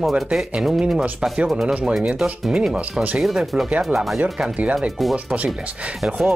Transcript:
Moverte en un mínimo espacio con unos movimientos mínimos, conseguir desbloquear la mayor cantidad de cubos posibles. El juego